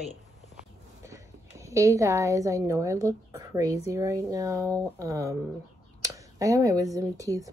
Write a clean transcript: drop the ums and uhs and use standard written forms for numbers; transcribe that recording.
Hey guys, I know I look crazy right now. I got my wisdom teeth.